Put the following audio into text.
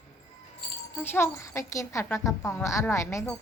น้องโชคไปกินผัดปลากระป๋องแล้วอร่อยไหมลูก